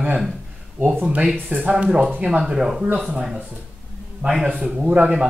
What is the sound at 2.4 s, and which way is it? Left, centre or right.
A man's voice, centre.